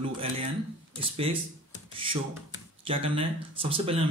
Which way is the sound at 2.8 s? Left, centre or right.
Centre.